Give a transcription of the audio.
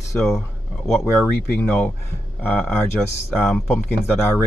So what we are reaping now are just pumpkins that are ready.